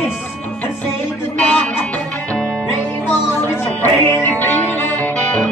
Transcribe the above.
And say goodnight. Rave on, it's a crazy feeling.